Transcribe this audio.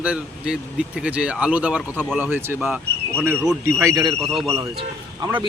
যে দিক থেকে যে আলো দেওয়ার কথা বলা হয়েছে বা ওখানে রোড ডিভাইডারের কথাও বলা হয়েছে, আমরা।